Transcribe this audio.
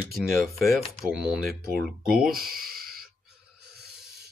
Kiné à faire pour mon épaule gauche.